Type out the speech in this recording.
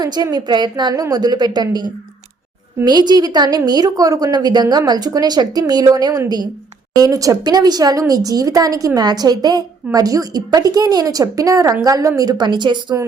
నుంచే మీ ప్రయత్నాలను మొదలుపెట్టండి. మీ జీవితాన్ని మీరు కోరుకున్న విధంగా మలుచుకునే శక్తి మీలోనే ఉంది. నేను చెప్పిన విషయాలు మీ జీవితానికి మ్యాచ్ అయితే మరియు ఇప్పటికే నేను చెప్పిన రంగాల్లో మీరు పనిచేస్తూ.